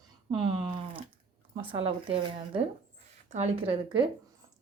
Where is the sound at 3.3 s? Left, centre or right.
Right.